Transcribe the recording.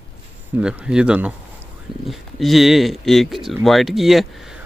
देखो ये दोनों, ये एक वाइट की है।